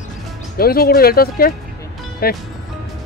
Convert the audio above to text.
연속으로 15개? 네.